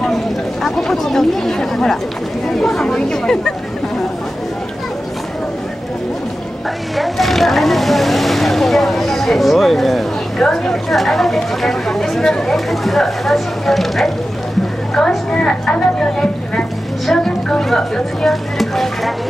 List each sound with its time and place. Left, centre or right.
0.0 s a woman's voice: centre
7.0 s a woman's voice: centre